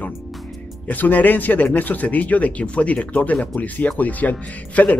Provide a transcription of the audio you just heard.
Es una herencia de Ernesto Zedillo, de quien fue director de la Policía Judicial Federal.